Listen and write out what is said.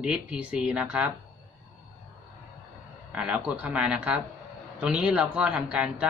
This PC นะครับ แล้วกดเข้ามานะครับ ตรงนี้เราก็ทำการตั้ง